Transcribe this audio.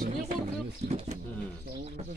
Niye korkuyor?